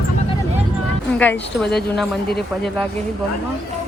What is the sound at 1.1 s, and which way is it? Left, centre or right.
Speech, centre.